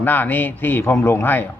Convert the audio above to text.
หน้านี้ที่ผมลงให้